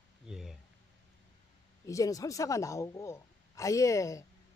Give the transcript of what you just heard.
예. 이제는 설사가 나오고 아예.